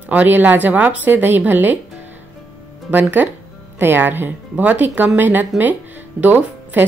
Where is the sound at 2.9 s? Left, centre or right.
Right.